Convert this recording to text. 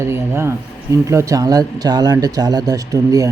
కదా ఇంట్లో చాలా చాలా అంటే చాలా డస్ట్ ఉంది.